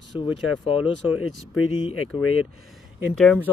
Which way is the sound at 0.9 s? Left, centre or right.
Left.